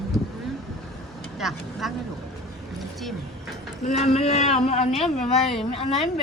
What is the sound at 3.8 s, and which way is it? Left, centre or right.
Speech, centre.